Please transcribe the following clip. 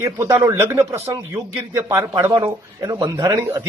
એ પોતાનો લગ્ન પ્રસંગ યોગ્ય રીતે પાર પાડવાનો એનો બંધારણીય.